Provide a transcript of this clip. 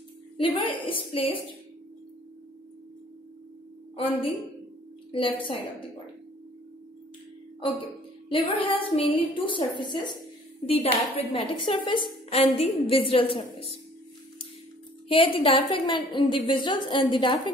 Liver is placed on the left side of the body. Okay, liver has mainly two surfaces, the diaphragmatic surface and the visceral surface. Here the diaphragm and the visceral and the diaphragmatic.